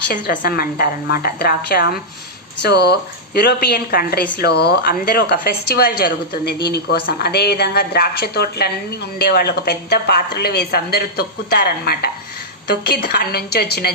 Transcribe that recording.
రసం అంటారనమాట ద్రాక్ష. సో యూరోపియన్ కంట్రీస్లో అందరూ ఒక ఫెస్టివల్ జరుగుతుంది దీనికోసం. అదేవిధంగా ద్రాక్ష తోటలన్నీ ఉండే వాళ్ళు ఒక పెద్ద పాత్రలు వేసి అందరూ తొక్కుతారనమాట. తొక్కి దాని నుంచి వచ్చిన